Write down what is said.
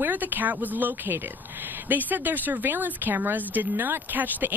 Where the cat was located. They said their surveillance cameras did not catch the